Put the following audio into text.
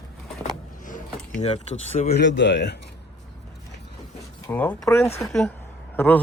Як тут все виглядає. Ну, в принципі,